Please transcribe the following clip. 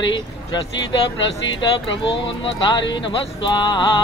प्रसीद प्रसीद प्रभो मन्मथारी नमः स्वाहा।